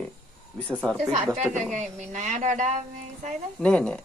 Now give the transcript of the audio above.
විෂ සර්පෙක් දෂ්ට කරනවා. මේ නයාට වඩා මේ විසයිද? නෑ නෑ.